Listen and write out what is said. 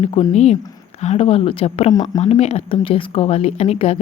కొన్ని ఆడవాళ్ళు చెప్పరమ్మ, మనమే అర్థం చేసుకోవాలి అని.